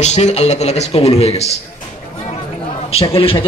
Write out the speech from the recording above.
মসজিদ আল্লাহ তাআলার কাছে কবুল হয়ে গেছে। সকলে।